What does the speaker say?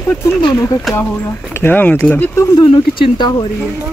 पर तुम दोनों का क्या होगा? क्या मतलब? मुझे तुम दोनों की चिंता हो रही है।